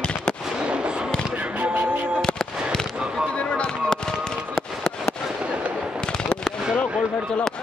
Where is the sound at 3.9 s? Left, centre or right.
Centre.